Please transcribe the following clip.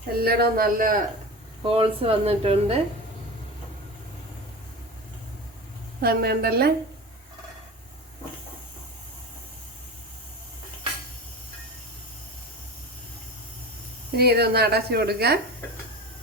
എല്ലായിടവും നല്ല ഹോൾസ് വന്നിട്ടുണ്ട്. കണ്ടല്ലേ? ഇനി ഇതൊന്ന് അടച്ചു കൊടുക്കാം.